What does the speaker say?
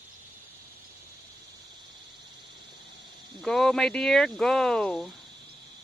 Go, my dear, go.